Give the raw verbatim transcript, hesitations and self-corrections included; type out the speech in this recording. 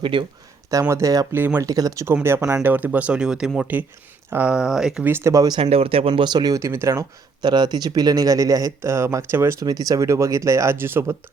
Video. त्यामध्ये आपली multi कलरची कोंबडी आपण अंड्यावरती बसवली होती मोठी, एक वीस ते बावीस अंड्यावरती आपण बसवली होती मित्रांनो. तर तिची पिलं निघालेली आहेत. मागच्या वेळेस तुम्ही तिचा व्हिडिओ बघितला आहे आजीसोबत.